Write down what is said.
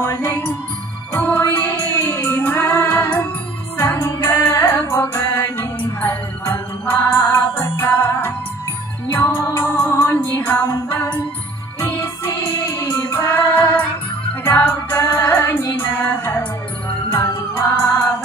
Ling uima sangga bogani halmang mabata nyonyi hambang isiba rabgani hal.